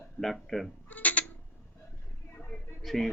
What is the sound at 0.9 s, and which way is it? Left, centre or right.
Bleat, left.